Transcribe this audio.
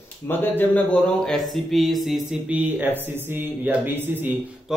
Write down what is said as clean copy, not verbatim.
मगर जब मैं बोल रहा हूं SCP, CCP, FCC या बीसीसी, तो